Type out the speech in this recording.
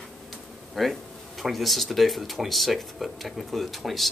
Right? This is the day for the 26th, but technically the 27th.